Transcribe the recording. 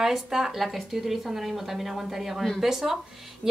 Esta, la que estoy utilizando ahora mismo, también aguantaría con el peso.